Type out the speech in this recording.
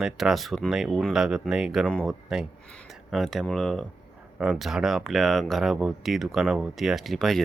नाही, त्रास होत नाही, ऊन लागत नाही, गरम होत नाही. त्यामुळं झाडं आपल्या घराभोवती, दुकानाभोवती असली पाहिजेत.